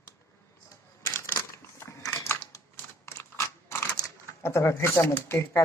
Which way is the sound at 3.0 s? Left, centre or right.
Left.